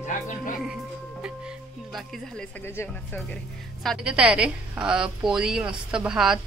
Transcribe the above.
बाकी झालंय सगळं जेवणाचं वगैरे. साधे तयार आहे. पोळी, मस्त भात.